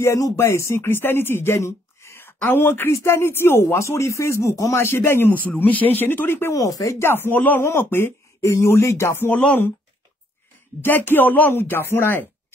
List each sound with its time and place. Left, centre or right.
0.0 s speech: left
4.8 s speech: left
6.5 s speech: left
7.0 s speech: left
8.4 s speech: left
10.8 s speech: left